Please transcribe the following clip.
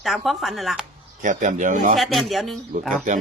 ตามความฝันนั่นล่ะ แค่แต้มเดียวเนาะ แค่แต้มเดียวหนึ่ง หลุดแค่แต้ม